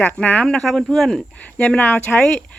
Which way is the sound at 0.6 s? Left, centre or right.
Centre.